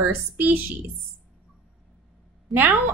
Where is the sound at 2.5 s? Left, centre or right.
Right.